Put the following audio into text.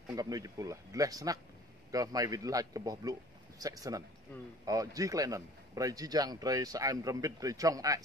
Găp djuê jih pul lah. Dleh snăk kơ hmei wĭt lač kơ boh blŭ msĕ snăn. Jih klei anăn, brei jih jang drei sa ai mđrăm mbĭt drei jhŏng ai.